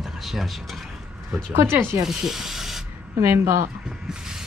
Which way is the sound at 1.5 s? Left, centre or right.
Right.